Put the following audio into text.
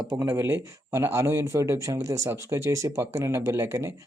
తప్పకుండా వెళ్ళి మన అను info YouTube channel అయితే సబ్స్క్రైబ్ చేసి పక్కనున్న బెల్ ఐకాన్ని.